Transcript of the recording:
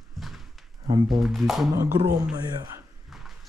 Обалдеть, она огромная.